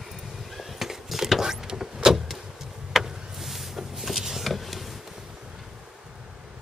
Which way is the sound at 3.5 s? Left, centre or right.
Centre.